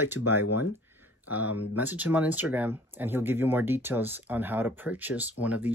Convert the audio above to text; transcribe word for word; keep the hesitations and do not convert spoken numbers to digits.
Like to buy one, um, message him on Instagram and he'll give you more details on how to purchase one of these.